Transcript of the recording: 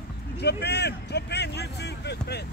Drop in, you two.